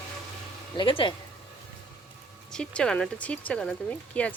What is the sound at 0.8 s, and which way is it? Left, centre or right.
Speech, left.